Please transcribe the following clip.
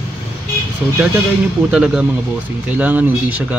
So tiyatiyagain nyo po talaga mga bossing. Kailangan hindi siya.